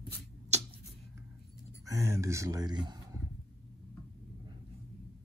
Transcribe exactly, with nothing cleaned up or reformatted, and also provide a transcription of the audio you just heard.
Man, this lady.